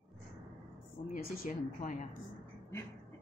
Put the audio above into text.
我们也是学很快呀。